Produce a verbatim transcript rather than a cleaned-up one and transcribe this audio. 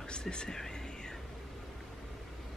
This area here.